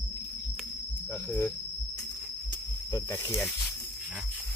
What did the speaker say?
ก็คือ ต้นตะเคียน นะ